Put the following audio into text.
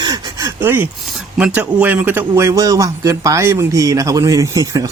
เอ้ย มันจะอวยมันก็จะอวยเวอร์วังเกินไปบางทีนะครับคุณพี่